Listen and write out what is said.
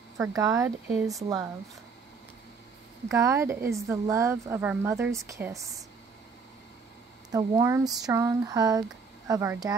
For God is love. God is the love of our mother's kiss, the warm, strong hug of our